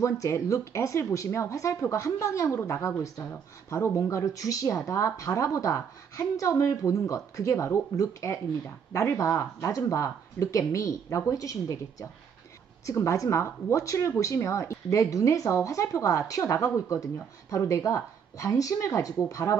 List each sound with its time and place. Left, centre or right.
0.0 s speech: left